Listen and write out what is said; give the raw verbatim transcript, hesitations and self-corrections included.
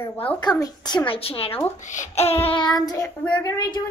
Welcome to my channel, and we're gonna be doing